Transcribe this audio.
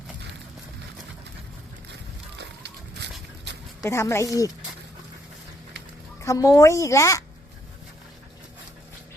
ไปทำอะไรอีก ขโมยอีกแล้ว